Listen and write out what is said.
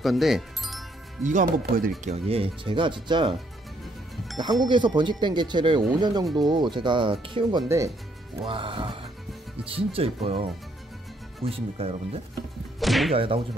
건데 이거 한번 보여드릴게요. 예, 제가 진짜 한국에서 번식된 개체를 5년 정도 제가 키운 건데, 와, 이 진짜 이뻐요. 보이십니까, 여러분들? 오, 야, 나오지 마.